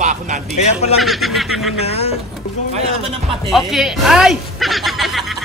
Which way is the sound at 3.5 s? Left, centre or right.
Centre.